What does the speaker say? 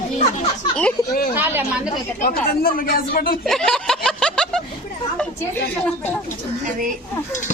అది.